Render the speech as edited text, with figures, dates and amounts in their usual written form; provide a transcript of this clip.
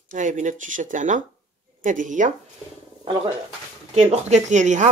هاي بينا التشيشه تاعنا، هذه هي. Alors كاين أخت قالت لي عليها.